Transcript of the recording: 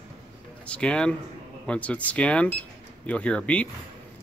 Scan. Once it's scanned, you'll hear a beep.